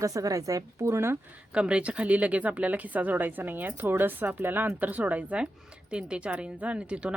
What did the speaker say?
कसं करायचं आहे, पूर्ण कमरेच्या खाली लगेच आपल्याला खिसा जोडायचा नाही आहे, थोडंसं आपल्याला अंतर सोडायचं आहे 3 ते 4 इंच आणि तिथून.